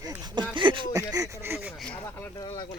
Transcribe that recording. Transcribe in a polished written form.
না, কোনো ইয়ে করা লাগবে না, আবার হালা টালা লাগবে না।